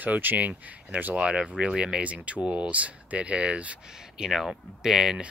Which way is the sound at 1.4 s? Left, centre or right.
Right.